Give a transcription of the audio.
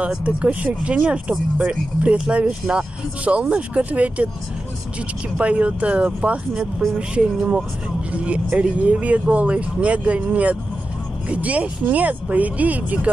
Такое ощущение, что пришла весна, солнышко светит, птички поют, пахнет по-весеннему, деревья голые, снега нет. Где снег? По идее, в декабре.